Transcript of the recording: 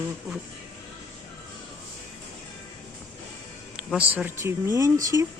В асортименті.